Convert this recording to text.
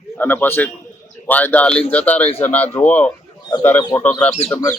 અને પછી વાયદા આલીને જતા રહી છે. અને આ જુઓ, અત્યારે ફોટોગ્રાફી તમને.